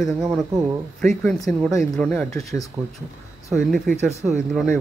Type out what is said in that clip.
విధంగా మనకు ఫ్రీక్వెన్సీని కూడా ఇందులోనే అడ్జస్ట్ చేసుకోవచ్చు. సో ఇన్ని ఫీచర్స్ ఇందులోనే.